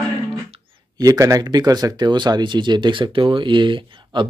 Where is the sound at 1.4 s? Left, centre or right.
Right.